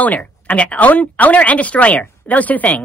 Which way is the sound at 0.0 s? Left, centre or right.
Left.